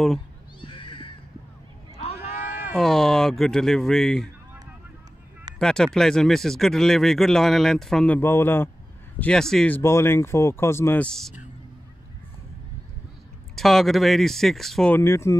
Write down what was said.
Oh, good delivery. Batter plays and misses. Good delivery, good line and length from the bowler. Jesse is bowling for Cosmos. Target of 86 for Newton.